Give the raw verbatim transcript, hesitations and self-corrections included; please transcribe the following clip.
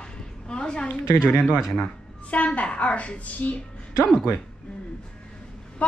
我想去。这个酒店多少钱呢？三百二十七。这么贵？嗯。